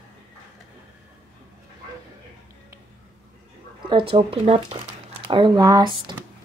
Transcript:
Let's open up our last.